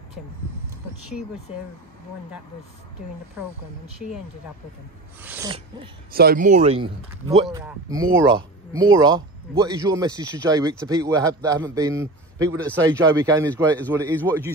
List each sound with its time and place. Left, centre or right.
5.2 s a man's voice: centre
6.1 s speech: right
7.4 s a man's voice: centre